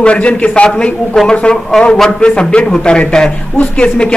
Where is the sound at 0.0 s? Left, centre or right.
Left.